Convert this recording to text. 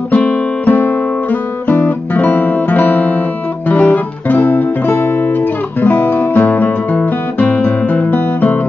(no speech)